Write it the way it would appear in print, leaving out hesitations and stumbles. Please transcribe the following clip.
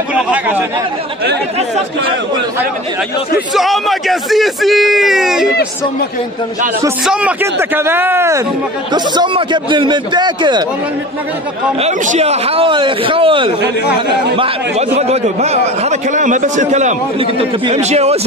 كس أمك يا سيسي، كس أمك انت، مش كس أمك انت كمان، كس أمك يا ابن المنتاكه. والله المتناكه. امشي يا حول يا خول. وقف وقف وقف، هذا كلام، بس الكلام. امشي يا.